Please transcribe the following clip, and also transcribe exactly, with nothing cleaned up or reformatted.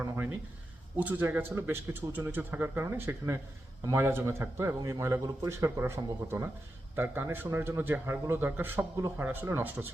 হয়নি। উঁচু জায়গা ছিল, বেশ কিছু উঁচু নিচু থাকার কারণে সেখানে ময়লা জমে থাকতো এবং এই ময়লাগুলো পরিষ্কার করা সম্ভব হতো না। তার কানে শোনার জন্য যে হাড়গুলো দরকার সবগুলো হাড় আসলে নষ্ট ছিল।